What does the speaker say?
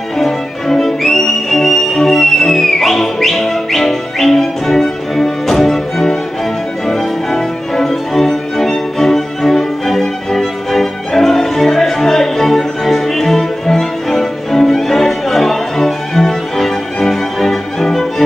(no speech)